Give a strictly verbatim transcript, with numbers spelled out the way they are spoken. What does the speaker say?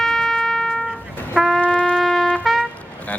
ขณะ